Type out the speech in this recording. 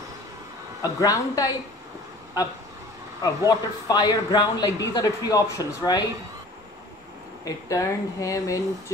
A ground type, a water, fire, ground, like these are the three options, right? It turned him into